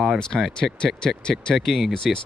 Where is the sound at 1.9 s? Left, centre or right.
Centre.